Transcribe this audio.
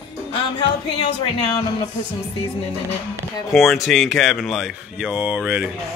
Jalapenos right now, and I'm going to put some seasoning in it. Quarantine cabin life, you all already.